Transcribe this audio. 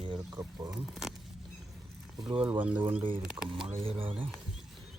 எடுக்க போகிறோம். புழுவல் வந்து கொண்டே இருக்கும் மழைகளால்.